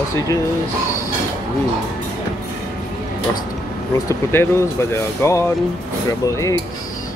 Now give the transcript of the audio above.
Sausages. Roasted potatoes, but they are gone. Scrambled eggs.